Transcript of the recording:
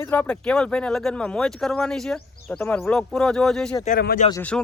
મિત્રો, આપણે કેવલભાઈના લગ્નમાં મોજ કરવાની છે, તો તમારો વ્લોગ પૂરો જોવો જોઈશે, ત્યારે મજા આવશે. શું?